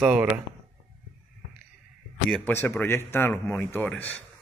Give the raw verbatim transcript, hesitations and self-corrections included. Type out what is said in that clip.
Y después se proyecta a los monitores.